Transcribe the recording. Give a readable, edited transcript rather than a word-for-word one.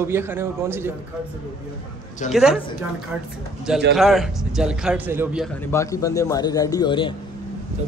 लोबिया खाने वो कौन सी जगह? किधर? जलखड़ से। जलखड़ से लोबिया खाने। बाकी बंदे हमारे रेडी हो रहे हैं। तो।